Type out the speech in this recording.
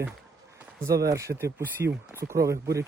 Завершити посів цукрових буряків.